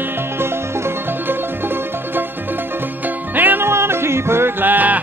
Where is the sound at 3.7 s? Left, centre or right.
Right.